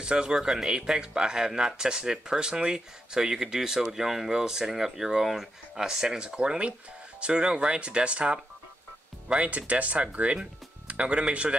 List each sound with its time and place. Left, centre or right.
0.0 s speech: centre
9.5 s speech: right